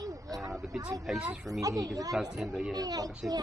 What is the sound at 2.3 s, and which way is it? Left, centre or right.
Speech, centre.